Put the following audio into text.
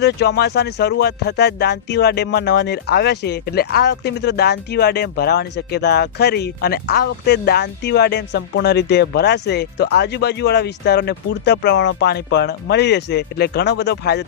ચોમાસાની શરૂઆત થતાં જ દાંતીવાડા ડેમમાં નવા નીર આવ્યા છે, એટલે આ વખતે મિત્રો દાંતીવાડા ડેમ ભરાવાની શક્યતા ખરી. અને આ વખતે દાંતીવાડા ડેમ સંપૂર્ણ રીતે ભરાશે તો આજુબાજુવાળા વિસ્તારોને પૂરતા પ્રમાણમાં પાણી પણ મળી રહેશે, એટલે ઘણો બધો ફાયદો.